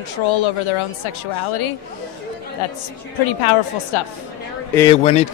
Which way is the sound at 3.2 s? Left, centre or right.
Left.